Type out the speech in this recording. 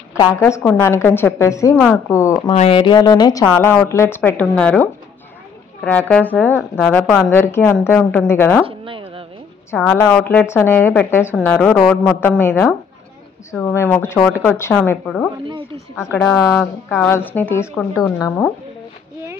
Crackers కొనడానికని చెప్పేసి మాకు మా ఏరియాలోనే చాలా అవుట్లెట్స్ పెట్టున్నారు. క్రాకర్స్ దాదాపు అందరికీ అంతే ఉంటుంది కదా. చాలా అవుట్లెట్స్ అనేది పెట్టేసి ఉన్నారు రోడ్ మొత్తం మీద. సో మేము ఒక చోటుకి వచ్చాము ఇప్పుడు, అక్కడ కావాల్సినవి తీసుకుంటూ ఉన్నాము.